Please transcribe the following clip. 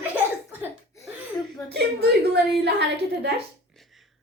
Kim duygularıyla hareket eder?